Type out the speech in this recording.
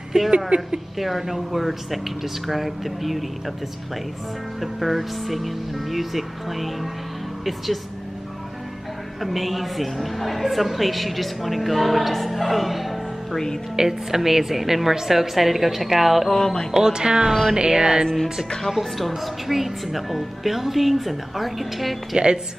There are no words that can describe the beauty of this place. The birds singing, the music playing. It's just amazing. Someplace you just want to go and just, oh, breathe. It's amazing, and we're so excited to go check out Oh my Old Town and the cobblestone streets and the old buildings and the architect. Yeah, it's